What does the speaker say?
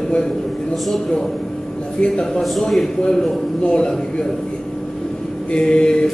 Juego, porque nosotros, la fiesta pasó y el pueblo no la vivió la fiesta.